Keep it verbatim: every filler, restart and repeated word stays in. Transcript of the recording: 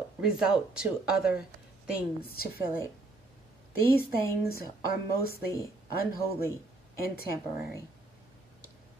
resort to other things to fill it. These things are mostly unholy and temporary.